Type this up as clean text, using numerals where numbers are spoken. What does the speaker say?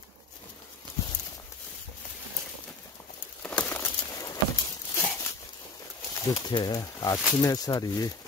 이렇게 아침 햇살이